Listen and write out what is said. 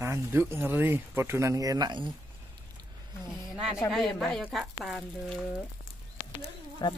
Tanduk ngeri, podonan enak. Enak nek enak ya gak tanduk.